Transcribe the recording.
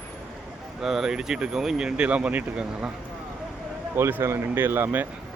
எல்லாம் வேலை இடிச்சிட்டு இருக்கவங்க இங்கே நின்று எல்லாம் பண்ணிகிட்டு இருக்காங்க. எல்லாம் போலீஸ்காரங்க நின்று எல்லாமே.